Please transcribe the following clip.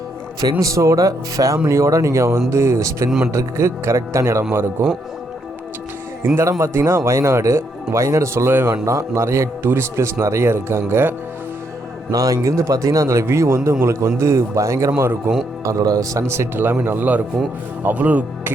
ஃப்ரெண்ட்ஸோட ஃபேமிலியோடு நீங்கள் வந்து ஸ்பெண்ட் பண்ணுறதுக்கு கரெக்டான இடமா இருக்கும். இந்த இடம் பார்த்தீங்கன்னா வயநாடு. வயநாடு சொல்லவே வேண்டாம், நிறைய டூரிஸ்ட் பிளேஸ் நிறைய இருக்காங்க. நான் இங்கேருந்து பார்த்தீங்கன்னா அந்த வியூ வந்து உங்களுக்கு வந்து பயங்கரமாக இருக்கும். அதோட சன்செட் எல்லாமே நல்லாயிருக்கும். அவ்வளோ.